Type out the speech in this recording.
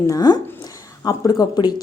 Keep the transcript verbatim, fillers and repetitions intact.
అప్పటికప్పుడు.